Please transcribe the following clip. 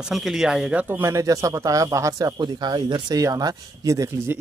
दर्शन के लिए आइएगा तो मैंने जैसा बताया बाहर से आपको दिखाया, इधर से ही आना है। ये देख लीजिए।